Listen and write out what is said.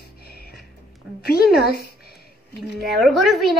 Venus, you never go to Venus.